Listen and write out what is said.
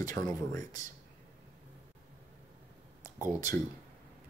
to turnover rates. Goal 2.